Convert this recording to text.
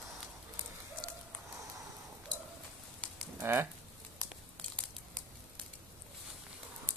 Eh?